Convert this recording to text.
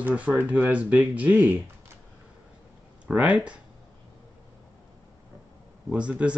Referred to as Big G, right? Was it this